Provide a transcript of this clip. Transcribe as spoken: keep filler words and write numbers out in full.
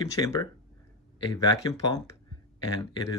Chamber, a vacuum pump, and it is.